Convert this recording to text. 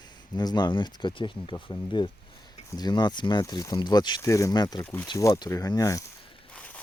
Не знаю, у них така техніка ФНД 12 метрів, там 24 метри культиватори ганяють.